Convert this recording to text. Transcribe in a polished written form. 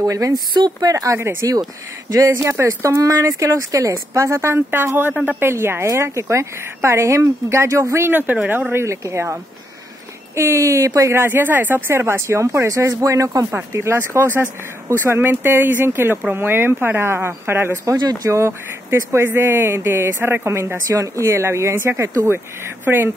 Vuelven súper agresivos. Yo decía, pero estos manes que los que les pasa tanta joda, tanta peleadera, que cogen, parecen gallos finos, pero era horrible que quedaban. Y pues gracias a esa observación, por eso es bueno compartir las cosas. Usualmente dicen que lo promueven para los pollos. Yo, después de esa recomendación y de la vivencia que tuve frente